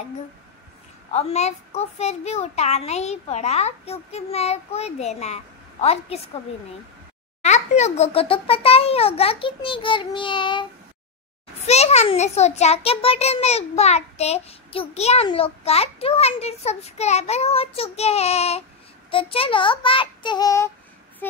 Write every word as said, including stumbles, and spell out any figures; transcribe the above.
और मेरे को फिर भी उठाना ही पड़ा क्योंकि मेरे को ही देना है और किसको भी नहीं। आप लोगों को तो पता ही होगा कितनी गर्मी है। फिर हमने सोचा कि बटर मिल्क बांटते क्योंकि हम लोग का दो सौ सब्सक्राइबर हो चुके हैं, तो चलो बांटते हैं। फिर।